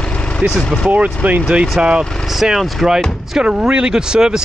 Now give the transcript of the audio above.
This is before it's been detailed. Sounds great. It's got a really good service.